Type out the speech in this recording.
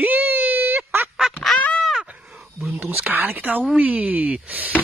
Beruntung sekali kita, wih.